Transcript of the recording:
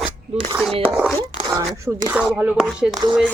দুধ টেনে যাচ্ছে আর সুজিটাও ভালো করে সেদ্ধ হয়ে।